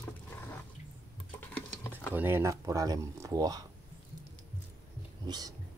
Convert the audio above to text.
Segone enak ora lembuh. Wis.